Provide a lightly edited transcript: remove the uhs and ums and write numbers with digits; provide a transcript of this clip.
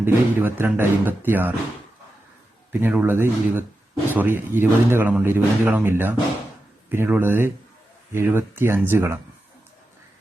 22 56. പിന്നീടുള്ളത് 20-ന്റെ കളമുണ്ട്, 20-ന്റെ കളമില്ല. പിന്നീടുള്ളത് 75 കളം.